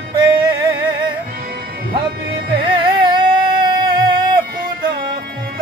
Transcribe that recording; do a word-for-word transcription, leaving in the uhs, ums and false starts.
पे हबीबे। खुदा।